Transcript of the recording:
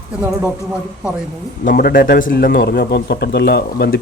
എന്നാണ് ഡോക്ടർമാർ പറയുന്നത്. നമ്മുടെ ഡാറ്റാബേസിൽ ഇല്ലെന്ന് പറഞ്ഞു. അപ്പം തൊട്ടടുത്തുള്ള.